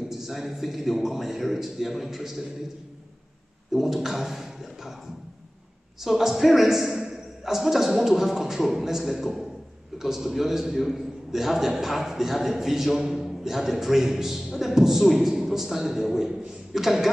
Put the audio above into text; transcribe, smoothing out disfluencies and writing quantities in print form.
Designing thinking they will come and inherit. They are not interested in it. They want to carve their path. So as parents, as much as we want to have control, let's let go. Because to be honest with you, they have their path, they have their vision, they have their dreams. Let them pursue it. Don't stand in their way. You can